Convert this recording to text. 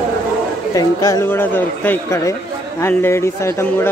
టెంకాయలు కూడా దొరుకుతాయి ఇక్కడే. And ladies item కూడా.